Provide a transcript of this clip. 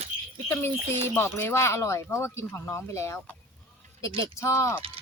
วิตามินซีบอกเลยว่าอร่อยเพราะว่ากินของน้องไปแล้ว เด็กๆชอบ